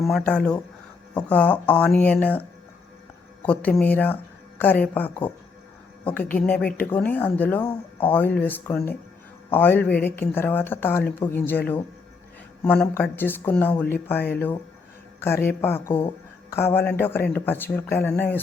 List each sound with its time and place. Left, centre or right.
0.0 s speech: centre
3.4 s speech: centre
6.3 s speech: centre
6.6 s speech: left
6.9 s speech: centre
12.6 s speech: centre